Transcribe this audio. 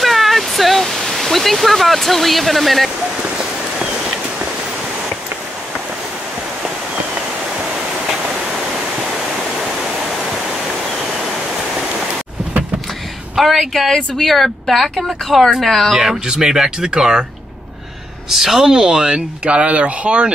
Bad, so we think we're about to leave in a minute. All right, guys, we are back in the car now. Yeah, we just made it back to the car. Someone got out of their harness.